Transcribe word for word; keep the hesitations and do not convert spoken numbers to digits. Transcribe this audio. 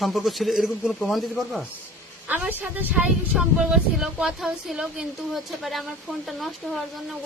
সম্পর্ক ছিল এরকম কোনো প্রমাণ দিতে পারবা? আমার সাথে শারীরিক সম্পর্ক ছিল, কথাও ছিল, কিন্তু হচ্ছে পারে আমার ফোনটা নষ্ট হওয়ার জন্য।